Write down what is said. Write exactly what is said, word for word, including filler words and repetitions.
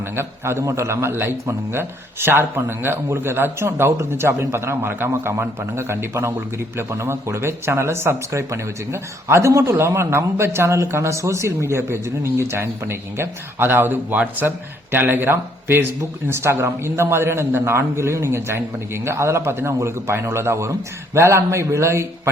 பண்ணுங்க. அது மட்டும் இல்லாமல் லைக் பண்ணுங்க, ஷேர் பண்ணுங்க. உங்களுக்கு ஏதாச்சும் டவுட் இருந்துச்சு அப்படின்னு பார்த்தோன்னா மறக்காம கமெண்ட் பண்ணுங்க. கண்டிப்பாக நான் உங்களுக்கு ரீப்ளை பண்ணுவேன். கூடவே சேனலை சப்ஸ்கிரைப் பண்ணி வச்சுக்கோங்க. அது மட்டும் இல்லாமல் நம்ம சேனலுக்கான சோசியல் மீடியா பேஜிலும் நீங்கள் ஜாயின் பண்ணிக்கிங்க. அதாவது வாட்ஸ்அப், டெலிகிராம், ஃபேஸ்புக், இன்ஸ்டாகிராம் இந்த மாதிரியான இந்த நான்குலையும் நீங்கள் ஜாயின் பண்ணிக்கிங்க. அதெல்லாம் பார்த்தீங்கன்னா உங்களுக்கு பயனுள்ளதாக வரும். வேளாண்மை விலை.